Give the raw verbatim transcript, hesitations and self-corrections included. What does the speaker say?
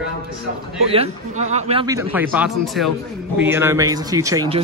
But yeah, I, I, we didn't play bad until we, you know, made a few changes.